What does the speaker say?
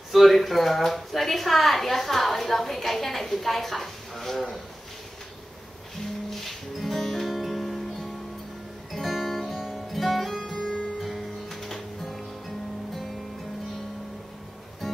สวัสดีครับ สวัสดีค่ะ เดียค่ะ วันนี้ร้องเพลงไกลแค่ไหนคือใกล้ค่ะ อ่า